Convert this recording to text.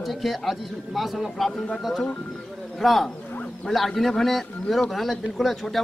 चाहिँ आज मासँग प्रार्थना गर्दछु र मैले अघि नै भने मेरो भनाइलाई बिल्कुलै छोट्याउ।